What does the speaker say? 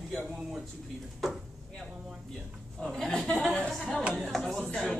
You got one more too, Peter. We got one more. Yeah. Oh, and yes, Helen, I wasn't sure.